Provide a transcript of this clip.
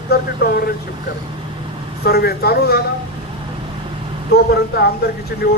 ती tower shift करा. सर्वे चालू झाला, तोपर्यंत आमदारकीची निवडणूक.